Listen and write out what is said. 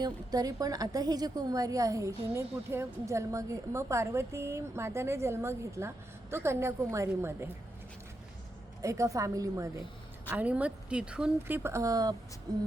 तरी पण आता ही जी कुमारी आहे, हिने कुठे जन्म मग पार्वती माताने जन्म घेतला तो कन्याकुमारीमध्ये एका फॅमिलीमध्ये आणि मग तिथून ती.